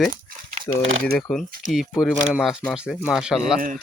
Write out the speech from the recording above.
তো এই যে দেখুন কি পরিমাণে মাছ মারছে, মাশাল্লাহ।